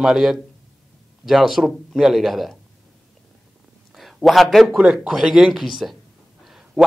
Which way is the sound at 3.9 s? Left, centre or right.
Centre.